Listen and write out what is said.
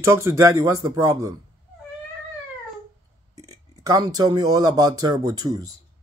Talk to daddy. What's the problem? Come tell me all about terrible twos.